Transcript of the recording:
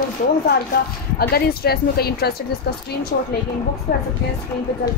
2000 का। अगर इस ड्रेस में कोई इंटरेस्टेड है इसका स्क्रीनशॉट लेके इनबॉक्स कर सकते हैं स्क्रीन पे चल।